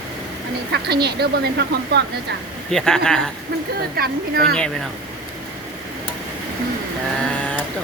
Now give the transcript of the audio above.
อันนี้ผักขะแยะเด้อ บ่แม่นผักหอมป้อมเด้อจ้ะ มันคือกันพี่น้อง ขะแยะพี่น้อง โต